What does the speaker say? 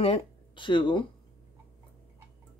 It to.